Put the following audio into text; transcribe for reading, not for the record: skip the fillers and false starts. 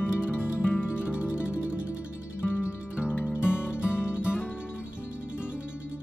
(no speech)